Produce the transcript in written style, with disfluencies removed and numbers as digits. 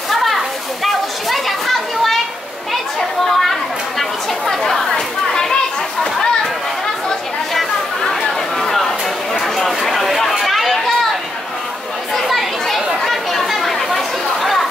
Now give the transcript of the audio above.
好不好？来，有想要食透抽的，买1500啊，来1000块就好。来买1块2，来跟他收钱一下。来一个，不是赚1000，看便宜再买没关系，好不好？